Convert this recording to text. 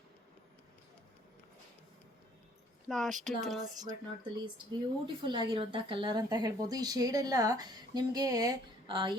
Last. Last but not the least, beautiful ಆಗಿರುವಂಥ colour ಅಂತ ಹೇಳ್ಬೋದು. ಈ ಶೇಡ್ ಎಲ್ಲ ನಿಮಗೆ.